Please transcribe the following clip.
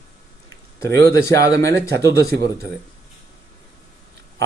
ತ್ರಯೋದಶಿ ಆದ ಮೇಲೆ ಚತುರ್ದಶಿ ಬರುತ್ತದೆ.